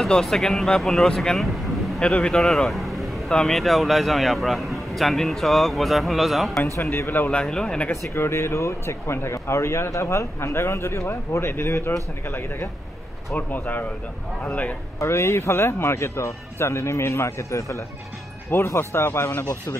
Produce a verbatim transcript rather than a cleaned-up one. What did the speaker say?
দহ ছেকেণ্ড বা পোন্ধৰ ছেকেণ্ড সেইটোৰ ভিতৰতে ৰয়। তো আমি এতিয়া ওলাই যাওঁ ইয়াৰ পৰা, চান্দিনী চক বজাৰখনলৈ যাওঁ। কইন চইন দি পেলাই ওলাই আহিলোঁ। এনেকৈ চিকিউৰিটিটো চেক পইণ্ট থাকে। আৰু ইয়াত এটা ভাল, আণ্ডাৰগ্ৰাউণ্ড যদি হয় বহুত এলিভেটৰ এনেকৈ লাগি থাকে, বহুত মজা আৰু একদম ভাল লাগে। আৰু এইফালে মাৰ্কেটৰ, চান্দিনী মেইন মাৰ্কেটটো এইফালে বহুত সস্তা পায় মানে বস্তুবিলাক।